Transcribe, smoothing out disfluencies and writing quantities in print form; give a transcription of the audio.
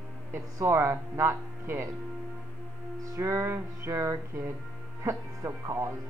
It's Sora, not Kid. Sure, sure, Kid. Still calls.